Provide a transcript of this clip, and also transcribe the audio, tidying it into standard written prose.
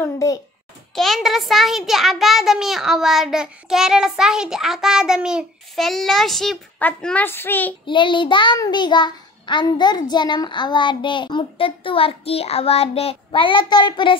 ഉണ്ട്. Kendra Sahitya Akademi award, Kerala Sahitya Akademi fellowship, Padmashri Lalithambika Antharjanam award, Muttathu Varkey award, Vallathol.